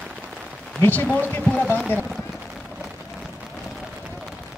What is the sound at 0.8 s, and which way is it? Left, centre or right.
Speech, left.